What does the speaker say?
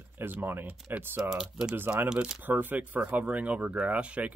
is money. It's the design of it's perfect for hovering over grass, shaking.